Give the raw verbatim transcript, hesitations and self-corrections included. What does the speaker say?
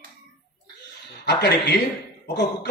అక్కడికి ఒక కుక్క.